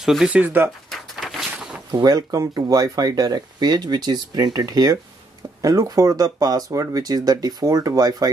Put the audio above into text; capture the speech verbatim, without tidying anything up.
So this is the welcome to Wi-Fi Direct page which is printed here, and look for the password, which is the default Wi-Fi.